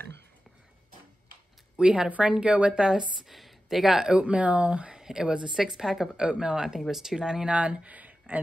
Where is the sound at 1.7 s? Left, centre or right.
Centre.